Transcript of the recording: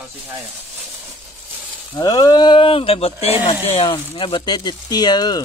Nqaij npua teb mas tiag, nqaij npua teb tiag tiag.